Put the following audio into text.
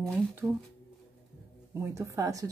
Muito, muito fácil.